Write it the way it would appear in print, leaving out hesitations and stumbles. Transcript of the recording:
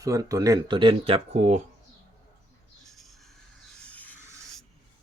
ส่วนตัวเน้นตัวเด่นจับคู่